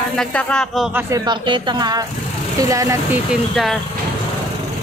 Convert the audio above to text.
Nagtaka ako kasi bangketa nga sila nagtitinda.